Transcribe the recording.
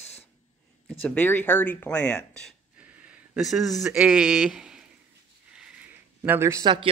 It's a very hardy plant. This is another succulent.